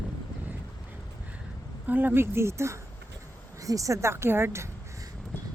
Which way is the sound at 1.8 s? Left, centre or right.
Right.